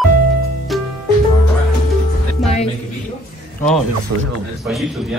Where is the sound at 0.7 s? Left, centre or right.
Centre.